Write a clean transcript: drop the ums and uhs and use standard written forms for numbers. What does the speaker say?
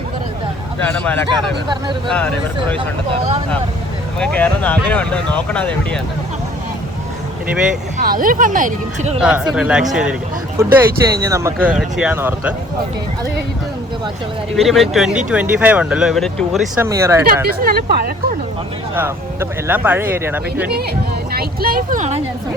ഇതാണ് മലാക്ക റിവർ. ആ river cruise ഉണ്ടെന്ന്. നമുക്ക് കയറുന്ന ആഗ്രഹമുണ്ട്, നോക്കണം അത് എവിടെയാണ്. എനിവേ. അതൊരു ഫണ്ണായിരിക്കും, ഇച്ചിരി റിലാക്സ്. റിലാക്സ് ചെയ്തിരിക്കും. ഫുഡ് കഴിച്ചു കഴിഞ്ഞ് നമുക്ക് ചെയ്യാൻ ഓർത്ത്. ഓക്കെ, അത് കഴിഞ്ഞിട്ട് നമുക്ക് ബാക്കിയുള്ള കാര്യം. ഇവരിവിടെ 2025 ഉണ്ടല്ലോ, ഇവിടെ ടൂറിസം ഇയർ ആയിട്ടാണ്. അത്യാവശ്യം നല്ല പഴക്കമുണ്ട്. ആ, ഇത് എല്ലാം പഴയ ഏരിയയാണ്. അപ്പൊ 20 നൈറ്റ് ലൈഫ് കാണാൻ ചാൻസ്.